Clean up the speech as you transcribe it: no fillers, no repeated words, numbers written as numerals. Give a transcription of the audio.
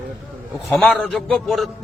ক্ষমার অযোগ্য।